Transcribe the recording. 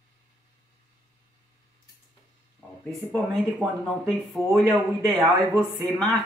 Ó, principalmente quando não tem folha, o ideal é você marcar.